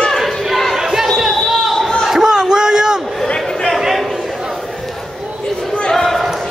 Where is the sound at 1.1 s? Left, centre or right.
Centre.